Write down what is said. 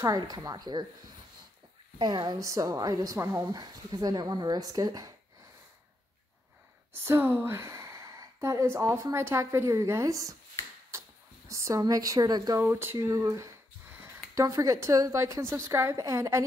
Try to come out here. And so I just went home because I didn't want to risk it. So that is all for my tack video, you guys. So make sure to go to, don't forget to like and subscribe, and any